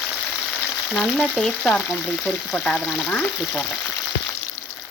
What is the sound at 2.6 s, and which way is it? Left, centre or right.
Speech, centre.